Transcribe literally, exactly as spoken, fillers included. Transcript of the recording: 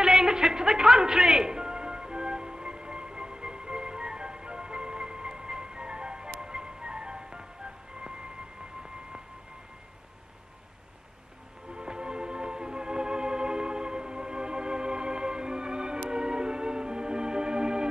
Delaying the trip to the country.